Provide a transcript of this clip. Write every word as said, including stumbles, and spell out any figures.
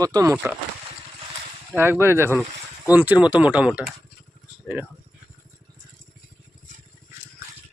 কত মোটা, একবারে দেখুন কঞ্চির মতো মোটা মোটা। এই দেখুন।